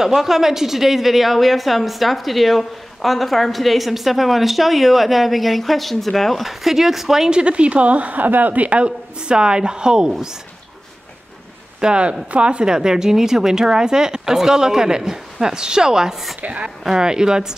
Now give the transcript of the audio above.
Welcome to today's video. We have some stuff to do on the farm today, some stuff I want to show you that I've been getting questions about. Could you explain to the people about the outside hose? The faucet out there, do you need to winterize it? Let's go look at it. Let's show us. Okay. All right, you let's